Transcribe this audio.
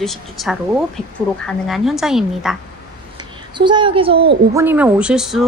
주식 주차로 100% 가능한 현장입니다. 소사역에서 5분이면 오실 수